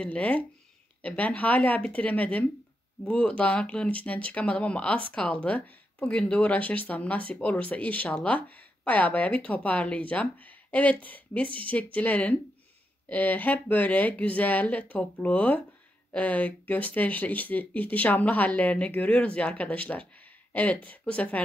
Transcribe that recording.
Ben hala bitiremedim. Bu dağınıklığın içinden çıkamadım ama az kaldı. Bugün de uğraşırsam nasip olursa inşallah baya baya bir toparlayacağım. Evet, biz çiçekçilerin hep böyle güzel, toplu, gösterişli, ihtişamlı hallerini görüyoruz ya arkadaşlar. Evet, bu sefer